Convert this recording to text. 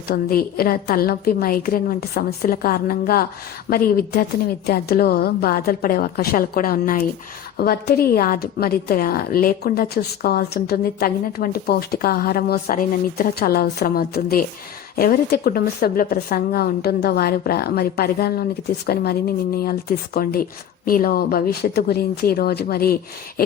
తలనొప్పి, మైగ్రేన్ వంటి సమస్యల కారణంగా మరి విద్యార్థిని విద్యార్థులు బాధలు పడే అవకాశాలు కూడా ఉన్నాయి. ఒత్తిడి మరి లేకుండా చూసుకోవాల్సి ఉంటుంది. తగినటువంటి పౌష్టికాహారము, సరైన నిద్ర చాలా అవసరం అవుతుంది. ఎవరైతే కుటుంబ సభ్యుల ప్రసంగంగా ఉంటుందో వారు మరి పరిగణలోనికి తీసుకొని మరిన్ని నిర్ణయాలు తీసుకోండి. మీలో భవిష్యత్తు గురించి ఈరోజు మరి.